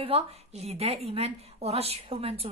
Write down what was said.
اللي دائما ارشح.